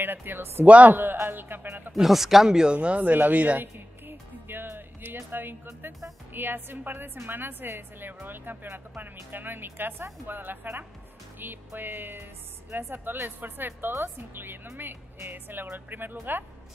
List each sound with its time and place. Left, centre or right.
0.0 s speech: right
0.7 s a man's voice: right
1.1 s speech: right
1.9 s speech: centre; by 3.1 s right
3.1 s speech: right
4.1 s music: right
5.1 s speech: right